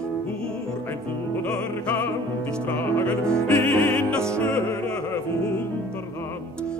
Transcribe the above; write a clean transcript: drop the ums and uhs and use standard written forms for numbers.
Nur ein Wunder kann dich tragen in das schöne Wunderland.